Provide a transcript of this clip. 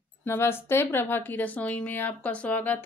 नमस्ते, प्रभा की रसोई में आपका स्वागत।